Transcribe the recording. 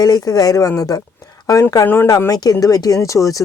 കയറി വന്നത്. അവൻ കണ്ണുകൊണ്ട് അമ്മയ്ക്ക് എന്തു പറ്റിയെന്ന് ചോദിച്ചു.